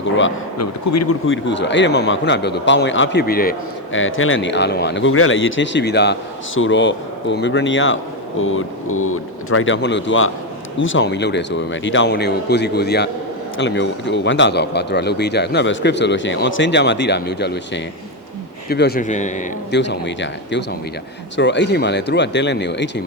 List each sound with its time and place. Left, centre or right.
0.0 s speech: left